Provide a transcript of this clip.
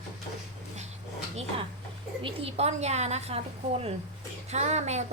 นี่ค่ะ วิธีป้อนยานะคะทุกคน ถ้าแมว